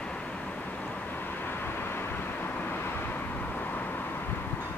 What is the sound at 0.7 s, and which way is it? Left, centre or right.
Vehicle, left.